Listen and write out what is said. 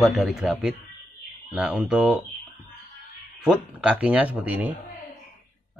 Dari grafit. Nah, untuk foot kakinya seperti ini.